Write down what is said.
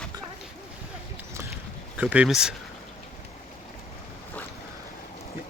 Köpeğimiz.